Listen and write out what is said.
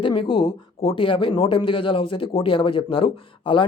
మీకు 1,50,00,000, 108 గజాల హౌస్ అయితే 1,80,00,000 చెప్తున్నారు. అలా.